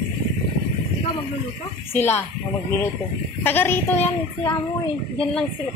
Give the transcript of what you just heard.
Ikaw magluluto? Sila ang magluluto. Taga rito yan si Amoy. Diyan lang sila.